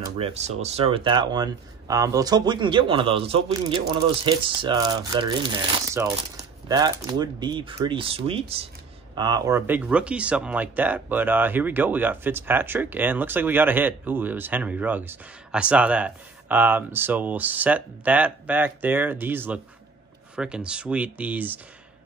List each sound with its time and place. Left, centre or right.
0.2 s speech: right; by 21.5 s centre